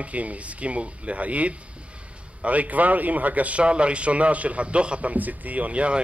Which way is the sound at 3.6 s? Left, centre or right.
Right.